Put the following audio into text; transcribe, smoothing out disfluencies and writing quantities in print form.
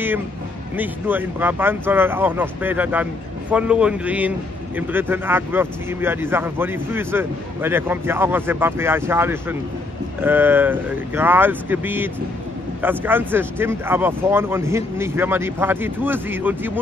Nicht nur in Brabant, sondern auch noch später dann von Lohengrin. Im dritten Akt wirft sie ihm ja die Sachen vor die Füße, weil der kommt ja auch aus dem patriarchalischen Gralsgebiet. Das Ganze stimmt aber vorn und hinten nicht, wenn man die Partitur sieht und die